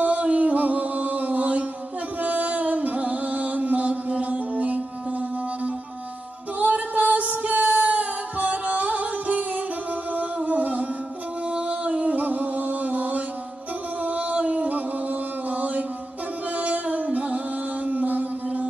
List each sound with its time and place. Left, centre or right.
0.0 s music: right
6.6 s female singing: right
10.1 s music: right